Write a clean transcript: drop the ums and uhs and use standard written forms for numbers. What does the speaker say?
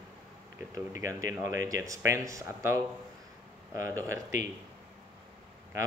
gitu, digantiin oleh Jet Spence atau Doherty. Nah,